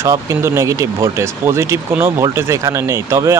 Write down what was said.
সব কিন্তু negative voltage, positive কোনো ভোল্টেজ এখানে নেই। তবে